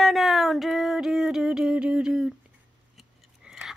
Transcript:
No, do, do, do, do, do, do.